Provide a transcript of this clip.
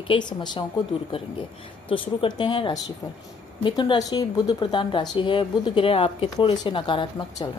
कई समस्याओं को दूर करेंगे। तो शुरू करते हैं राशिफल। मिथुन राशि बुध प्रधान राशि है। बुध ग्रह आपके थोड़े से नकारात्मक चल रहे।